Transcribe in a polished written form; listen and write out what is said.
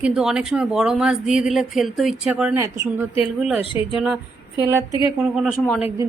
কিন্তু অনেক সময় বড় মাছ দিয়ে দিলে ফেলতেও ইচ্ছা করে না, এত সুন্দর তেলগুলো, সেই জন্য ফেলার থেকে কোনো কোনো সময় অনেক দিন।